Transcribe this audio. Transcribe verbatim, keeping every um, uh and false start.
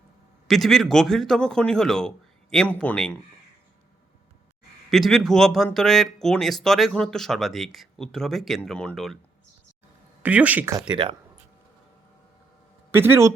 পৃথিবীর গভীরতম খনি হল এমপোনেং। পৃথিবীর ভূ অভ্যন্তরের কোন স্তরের ঘনত্ব সর্বাধিক? উত্তর হবে কেন্দ্রমণ্ডল। প্রিয় শিক্ষার্থীরা, পৃথিবীর।